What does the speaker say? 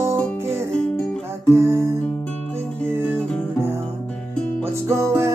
Kidding, I can't bring you down. What's going